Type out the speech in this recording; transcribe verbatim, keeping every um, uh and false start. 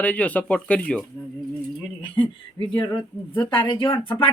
રહેજો, સપોર્ટ કરજો. વિડીયો રોજ જોતા રહેજો અને સપાટ.